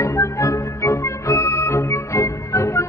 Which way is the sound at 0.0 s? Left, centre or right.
Left.